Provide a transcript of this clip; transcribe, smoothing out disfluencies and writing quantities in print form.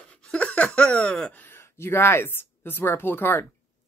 You guys, this is where I pull a card.